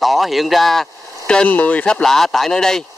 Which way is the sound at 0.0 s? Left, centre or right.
Centre.